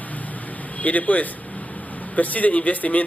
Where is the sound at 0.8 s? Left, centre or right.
Left.